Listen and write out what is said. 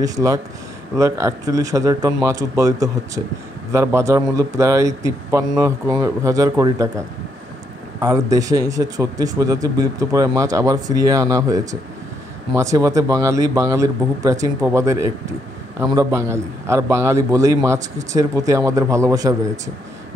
30,48,000 ton মাছ উৎপাদিত হচ্ছে, যার বাজার মূল্য প্রায় 53,000 কোটি টাকা। আর দেশে এসে 36 প্রজাতির বিলুপ্তপ্রায় মাছ আবার ফিরিয়ে আনা হয়েছে। মাছে ভাতে বাঙালি, বাঙালির বহু প্রাচীন প্রবাদের একটি। আমরা বাঙালি, আর বাঙালি বলেই মাছের প্রতি আমাদের ভালোবাসা রয়েছে।